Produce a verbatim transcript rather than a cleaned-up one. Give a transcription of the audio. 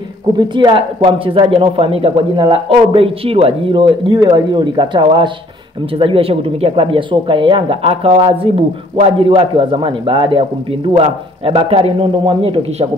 Kupitia kwa mchezaji anaofahamika kwa jina la Obrey Chirwa, jilo, jiwe walilolikataa washi. Mchezaji huyo aisha kutumikia klabu ya soka ya Yanga akawaadhibu waajiri wake wa zamani baada ya kumpindua Bakari Nondo Mwamnyeto kisha.